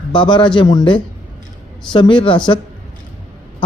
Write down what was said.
Babaraje Munde, Sameer Rasak.